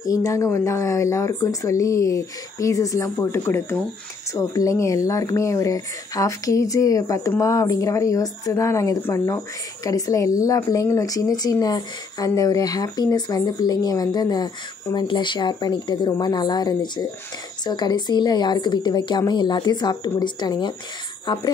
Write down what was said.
இந்தாங்க வந்தாங்க எல்லாருக்கும்னு சொல்லி பீசஸ்லாம் போட்டு கொடுத்தோம். ஸோ பிள்ளைங்க எல்லாருக்குமே ஒரு ஹாஃப் கேஜி பத்துமா அப்படிங்கிற மாதிரி யோசித்து தான் நாங்கள் இது பண்ணோம். கடைசியில் எல்லா பிள்ளைங்களும் சின்ன சின்ன அந்த ஒரு ஹாப்பினஸ் வந்து பிள்ளைங்க வந்து அந்த மூமெண்ட்டில் ஷேர் பண்ணிக்கிட்டது ரொம்ப நல்லா இருந்துச்சு. ஸோ கடைசியில் யாருக்கும் விட்டு வைக்காமல் எல்லாத்தையும் சாப்பிட்டு முடிச்சிட்டானுங்க. அப்புறம்.